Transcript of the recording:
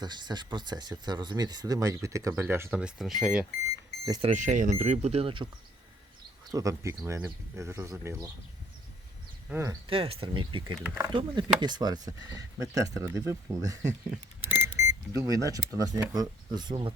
Це ж процес, це розумієте, сюди мають бути кабеля, що там десь траншея на другий будиночок. Хто там пікнув, я не зрозуміло. А, тестер мій пікає. Хто мене пікає, свариться? Ми тестера не вимкнули. Думаю, начебто у нас ніякого зума.